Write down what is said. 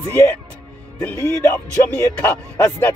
Yet, the leader of Jamaica has not